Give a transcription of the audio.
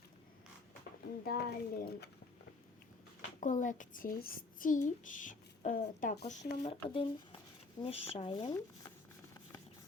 Далі колекція Stitch, також номер 1. Мішаємо.